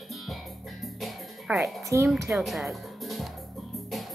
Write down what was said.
Alright, Team Tail Tag.